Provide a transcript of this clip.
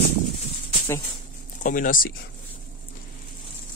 Nih, kombinasi.